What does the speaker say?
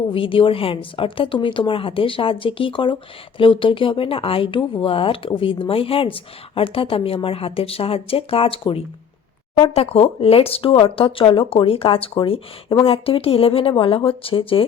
With your hands? অর্থাৎ তুমি তোমার হাতের সাহায্যে কী করো? তাহলে উত্তর কী হবে না, I do work with my hands, অর্থাৎ আমি আমার হাতের সাহায্যে কাজ করি। এরপর দেখো, let's do অর্থাৎ চলো করি, কাজ করি। এবং অ্যাক্টিভিটি 11-এ বলা হচ্ছে যে